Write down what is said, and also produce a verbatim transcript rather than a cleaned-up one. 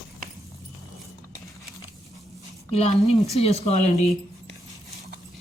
ఇలా అన్నీ మిక్స్ చేసుకోవాలండి.